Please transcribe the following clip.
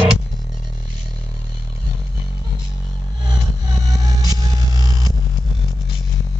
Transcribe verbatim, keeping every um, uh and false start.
(no speech)